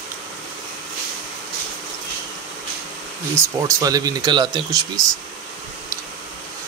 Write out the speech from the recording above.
ये स्पॉट्स वाले भी निकल आते हैं कुछ पीस।